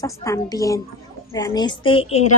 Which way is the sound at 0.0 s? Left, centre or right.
Centre.